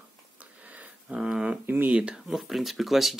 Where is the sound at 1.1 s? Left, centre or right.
Right.